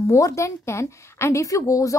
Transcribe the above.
More than 10, and if you goes